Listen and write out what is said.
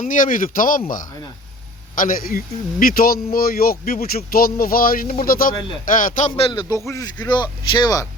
Anlayamıyorduk, tamam mı? Aynen. Hani bir ton mu yok 1,5 ton mu falan. Şimdi burada tam belli. Tam belli. 900 kilo şey var.